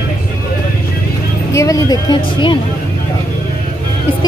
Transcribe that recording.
ये वाली देखें, अच्छी है ना। इसकी।